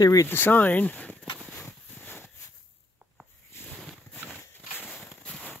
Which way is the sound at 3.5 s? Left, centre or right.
Left.